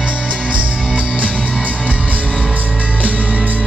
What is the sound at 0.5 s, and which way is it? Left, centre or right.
Music, right.